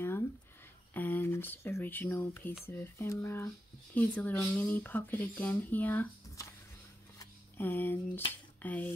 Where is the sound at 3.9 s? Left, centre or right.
Left.